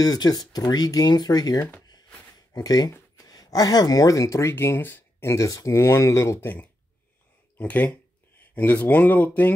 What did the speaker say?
This is just 3 games right here. Okay. I have more than 3 games in this one little thing. Okay. And this one little thing.